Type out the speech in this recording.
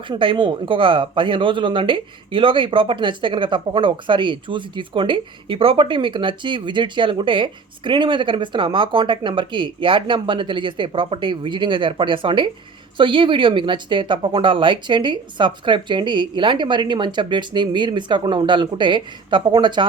Time ఇంకొక 15 రోజులు ఉందండి. ఈలోగా ఈ ప్రాపర్టీ నచ్చితే కనుక తప్పకుండా ఒకసారి చూసి తీసుకోండి. ఈ ప్రాపర్టీ మీకు నచ్చి విజిట్ చేయాలనుకుంటే స్క్రీన్ మీద కనిపిస్తున్న మా కాంటాక్ట్ నెంబర్కి యాడ్ నెంబర్ని తెలియజేస్తే ప్రాపర్టీ విజిటింగ్ అయితే ఏర్పాటు చేస్తామండి. సో ఈ వీడియో మీకు నచ్చితే తప్పకుండా లైక్ చేయండి, సబ్స్క్రైబ్ చేయండి. ఇలాంటి మరిన్ని మంచి అప్డేట్స్ని మీరు మిస్ కాకుండా ఉండాలనుకుంటే తప్పకుండా ఛానల్.